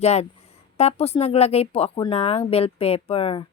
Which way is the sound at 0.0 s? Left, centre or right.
Left.